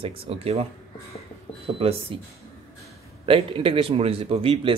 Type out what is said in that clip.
X, ஓகேவா? So plus c, right? Integration முடிஞ்சு. இப்போ வி பிளேஸில்.